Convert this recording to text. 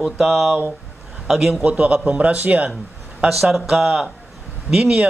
O taw a giyangkoto a kapmras iyan, asar ka di niyan.